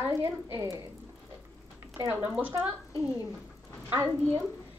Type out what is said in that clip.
Alguien, era una emboscada y alguien.